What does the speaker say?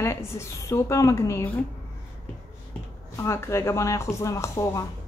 זה סופר מגניב. רק רגע, בוא נראה חוזרים אחורה.